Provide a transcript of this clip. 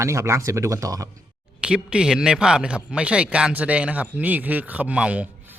อันนี้ครับล้างเสร็จมาดูกันต่อครับ คลิปที่เห็นในภาพนะครับ ไม่ใช่การแสดงนะครับ นี่คือเขม่า